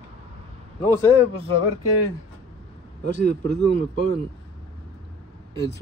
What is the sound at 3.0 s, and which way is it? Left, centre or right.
Speech, right.